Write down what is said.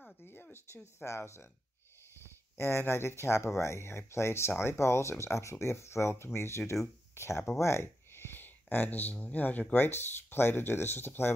The year was 2000, and I did Cabaret. I played Sally Bowles. It was absolutely a thrill to me to do Cabaret. And, you know, it's a great play to do. This was the play.